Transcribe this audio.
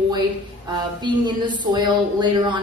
Avoid being in the soil later on.